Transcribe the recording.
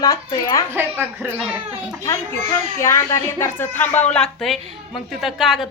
लागतंय हा. स्वयंपाक करू लागा. थांब की, थांब की, अंधार इंधारचं थांबावं लागतंय. मग तिथं कागद.